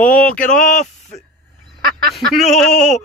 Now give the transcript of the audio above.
Oh, get off! No!